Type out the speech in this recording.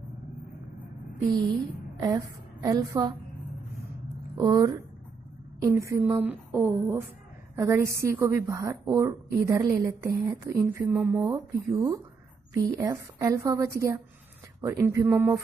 P F alpha और infimum of, अगर इस सी को भी बाहर और इधर ले लेते हैं तो infimum of U P F alpha बच गया और इन्फिमम ऑफ।